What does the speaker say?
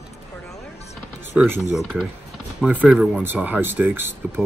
$4. This version's okay. My favorite one's High Stakes, the